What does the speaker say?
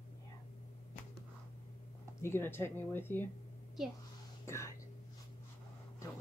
Yeah. You gonna take me with you? Yeah. Good. Don't.